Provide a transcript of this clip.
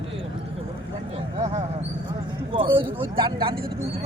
ওই ডান দিকে দুটো উঁচু।